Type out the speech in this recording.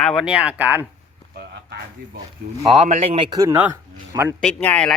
วันนี้อาการ อาการที่บอกอยู่นี่ อ๋อ มันเร่งไม่ขึ้นเนาะ มันติดง่ายอะไร